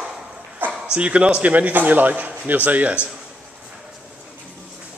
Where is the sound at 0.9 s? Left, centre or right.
Right.